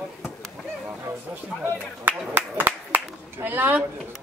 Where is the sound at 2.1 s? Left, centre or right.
Right.